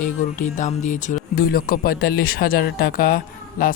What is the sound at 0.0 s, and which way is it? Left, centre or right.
Speech, left.